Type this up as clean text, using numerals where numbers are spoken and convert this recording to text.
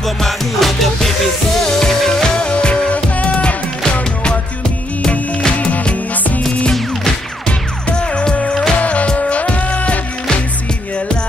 My hood, the pimp is good. You don't know what you missing. Girl, you missing your life.